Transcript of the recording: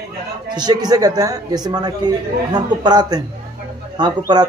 शिष्य किसे कहते हैं? जैसे माना कि हम आपको पढ़ाते हैं,